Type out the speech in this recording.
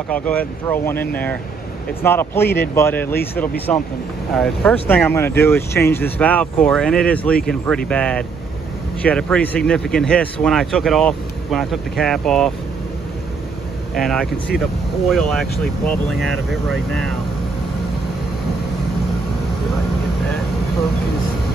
I'll go ahead and throw one in there. It's not a pleated, but at least it'll be something. All right, first thing I'm gonna do is change this valve core, and it is leaking pretty bad. She had a pretty significant hiss when I took it off, when I took the cap off. And I can see the oil actually bubbling out of it right now. See if I can get that focus.